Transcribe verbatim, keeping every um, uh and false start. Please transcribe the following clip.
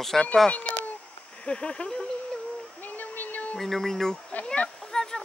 Sympa. Minou, minou. Minou, minou.